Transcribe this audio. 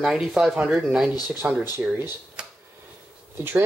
9500 and 9600 series. The